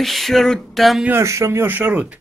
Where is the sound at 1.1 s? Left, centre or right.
Right.